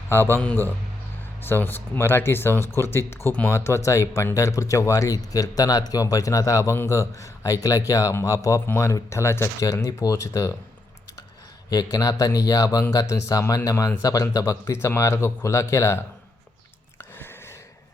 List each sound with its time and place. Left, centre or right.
0.1 s speech: left
11.7 s speech: left
17.0 s a sound: left